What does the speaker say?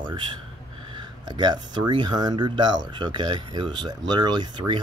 I got $300, okay? It was literally $300.